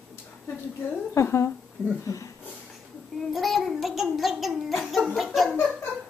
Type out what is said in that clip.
Did you get it? Uh-huh.